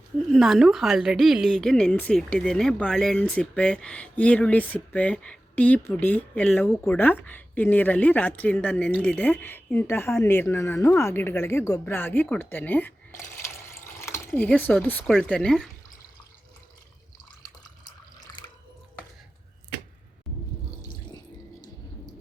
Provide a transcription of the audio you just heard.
ನಾನು ಆಲ್ರೆಡಿ ಇಲ್ಲಿ ಹೀಗೆ ನೆನೆಸಿ ಇಟ್ಟಿದ್ದೇನೆ. ಬಾಳೆಹಣ್ಣು ಸಿಪ್ಪೆ, ಈರುಳ್ಳಿ ಸಿಪ್ಪೆ, ಟೀ ಪುಡಿ ಎಲ್ಲವೂ ಕೂಡ ಈ ನೀರಲ್ಲಿ ರಾತ್ರಿಯಿಂದ ನೆಂದಿದೆ. ಇಂತಹ ನೀರನ್ನ ನಾನು ಆ ಗಿಡಗಳಿಗೆ ಗೊಬ್ಬರ ಆಗಿ ಕೊಡ್ತೇನೆ. ಹೀಗೆ ಸೋದಿಸ್ಕೊಳ್ತೇನೆ.